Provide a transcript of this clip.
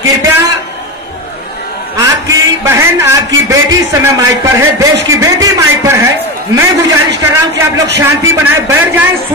कृपया आपकी बहन, आपकी बेटी इस समय माइक पर है, देश की बेटी माइक पर है। मैं गुजारिश कर रहा हूं कि आप लोग शांति बनाए, बैठ जाएं।